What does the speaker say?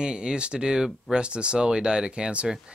He used to do, rest his soul, he died of cancer.